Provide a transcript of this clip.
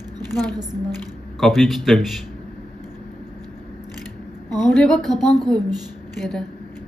Kapının arkasında. Kapıyı kilitlemiş. Aa, oraya bak, kapan koymuş yere.